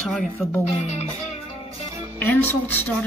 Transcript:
Target for bullying. Ansolt started.